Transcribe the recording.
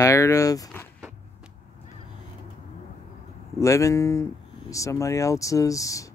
Tired of living somebody else's.